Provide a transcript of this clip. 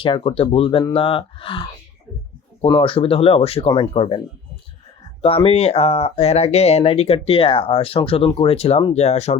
Share করতে ভুলবেন না। কোনো অসুবিধা হলে অবশ্যই কমেন্ট করবেন। তো আমি এর আগে এনআইডি কার্ডটি সংশোধন করেছিলাম, যা।